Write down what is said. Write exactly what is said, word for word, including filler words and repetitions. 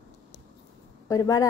ഒരുപാട്.